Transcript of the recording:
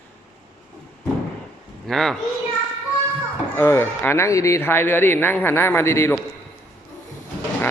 อ้าว เออนั่งดีๆพายเรือดินั่งหันหน้ามาดีๆลูก